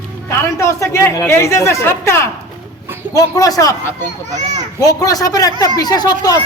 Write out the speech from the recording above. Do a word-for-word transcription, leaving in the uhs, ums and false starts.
কারণটা হচ্ছে কি, এই যে যে সাপটা গোখরো সাপ, গোখরো সাপের একটা বিশেষত্ব আছে।